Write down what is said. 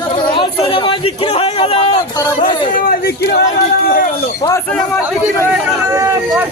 ফর্সা জামাই বিক্রি হয়ে গেল, ফর্সা জামাই বিক্রি হয়ে গেল, ফর্সা জামাই বিক্রি হয়ে গেল।